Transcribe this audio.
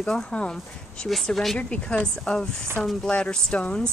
Go home. She was surrendered because of some bladder stones.